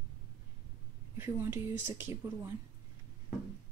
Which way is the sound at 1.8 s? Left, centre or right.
Centre.